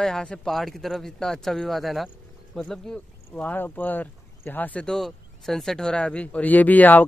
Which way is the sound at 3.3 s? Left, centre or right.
Left.